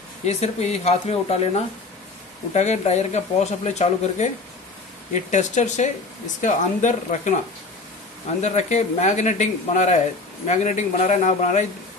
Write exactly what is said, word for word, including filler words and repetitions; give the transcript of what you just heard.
ये सिर्फ ये हाथ में उठा लेना, उठा के ड्रायर का पावर सप्लाई चालू करके ये टेस्टर से इसका अंदर रखना, अंदर रख के मैग्नेटिंग बना रहा है, मैग्नेटिंग बना रहा है ना बना रहा है।